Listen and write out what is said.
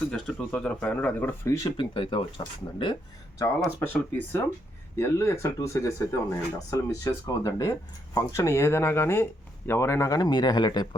Just 2500, అది కూడా free shipping అయితే వచ్చేస్తుందండి. చాలా special piece. L, XL two sizes అయితే ఉన్నాయండి. అస్సలు మిస్ చేసుకోవద్దండి. ఫంక్షన్ ఏదైనా కానీ, ఎవరైనా కానీ మీరే హైలైట్ అయిపోతారు.